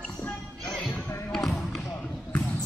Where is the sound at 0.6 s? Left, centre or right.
Centre.